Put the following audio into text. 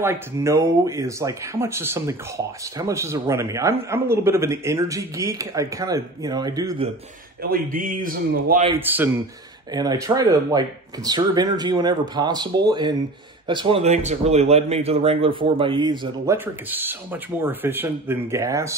Like to know is like, how much does something cost? How much does it run in me? I'm a little bit of an energy geek. I kind of, you know, I do the LEDs and the lights and I try to like conserve energy whenever possible. And that's one of the things that really led me to the Wrangler 4xe is that electric is so much more efficient than gas.